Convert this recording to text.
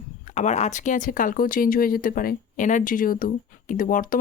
আবার আজকে আছে, কালকেও চেঞ্জ হয়ে যেতে পারে, এনার্জি যেহেতু, কিন্তু বর্তমান।